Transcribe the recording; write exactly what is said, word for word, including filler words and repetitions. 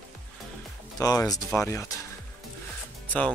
To jest wariat. Całą